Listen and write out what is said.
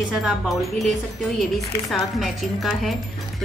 साथ आप बाउल भी ले सकते हो, ये भी इसके साथ मैचिंग का है। तो।